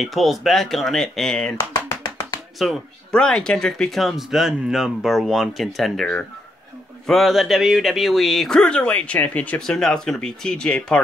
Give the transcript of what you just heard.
He pulls back on it, and so Brian Kendrick becomes the number one contender for the WWE Cruiserweight Championship. So now it's going to be TJ.